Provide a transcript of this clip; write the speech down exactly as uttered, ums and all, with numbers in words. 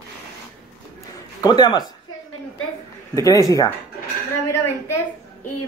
¿Cómo te llamas? Benítez. ¿De quién eres hija? Ramiro Benítez y